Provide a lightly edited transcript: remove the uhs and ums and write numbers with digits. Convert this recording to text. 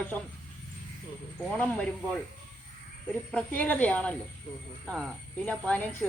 ഓണം വരുമ്പോൾ ഒരു പ്രത്യേകതയാണല്ലോ. പിന്നെ 15.